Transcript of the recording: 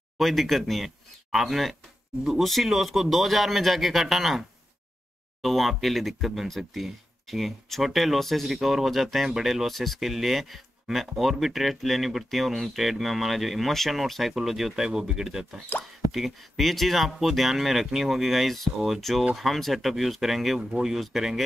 कोई दिक्कत नहीं है। आपने उसी लॉस को 2000 में जाके काटा ना तो वो आपके लिए दिक्कत बन सकती है, ठीक है। छोटे लॉसेस रिकवर हो जाते हैं, बड़े लॉसेस के लिए हमें और भी ट्रेड लेनी पड़ती है और उन ट्रेड में हमारा जो इमोशन और साइकोलॉजी होता है वो बिगड़ जाता है, ठीक है। तो ये चीज़ आपको ध्यान में रखनी होगी गाइज। और जो हम सेटअप यूज़ करेंगे वो यूज़ करेंगे।